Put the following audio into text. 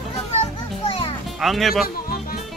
먹을 거야. 앙 해봐.